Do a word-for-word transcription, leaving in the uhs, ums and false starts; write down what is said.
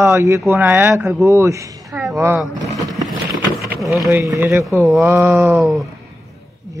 ये कौन आया है? खरगोश। वाह ओ भाई ये देखो, वाह।